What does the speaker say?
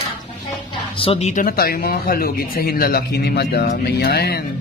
So dito na tayo mga kalugit sa hinlalaki ni Madam. Ayan.